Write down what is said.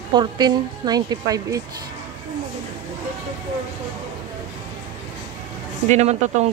14.95 each. Hindi naman totoong.